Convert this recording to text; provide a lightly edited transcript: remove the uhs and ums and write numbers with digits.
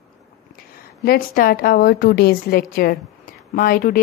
Let's start our today's lecture. My today's